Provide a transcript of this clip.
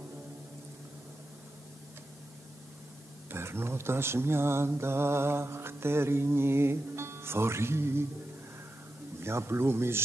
Περνώντας μια ανταχτερινή θωρή, μια μπλούμη.